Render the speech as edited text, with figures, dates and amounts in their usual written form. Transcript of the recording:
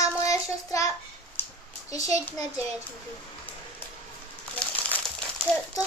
A moja siostra 10 na 9 mówi. To